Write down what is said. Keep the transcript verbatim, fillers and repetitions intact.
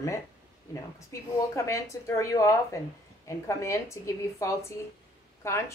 You know, 'cause people will come in to throw you off and, and come in to give you faulty contracts.